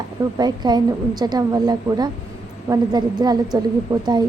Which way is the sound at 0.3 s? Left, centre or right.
Centre.